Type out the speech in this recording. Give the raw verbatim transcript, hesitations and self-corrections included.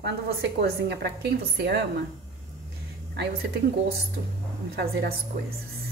Quando você cozinha pra quem você ama, aí você tem gosto em fazer as coisas.